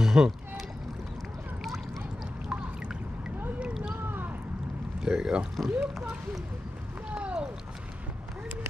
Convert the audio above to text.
No, you're not. There you go. You fucking no.